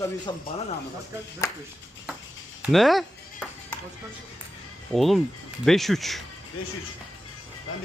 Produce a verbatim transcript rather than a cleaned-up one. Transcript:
Insan bana ne amına? Kaç kaç? beş beş. Ne? Kaç kaç? Oğlum beş üç. beş üç.